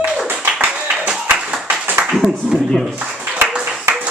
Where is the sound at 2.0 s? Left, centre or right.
Centre.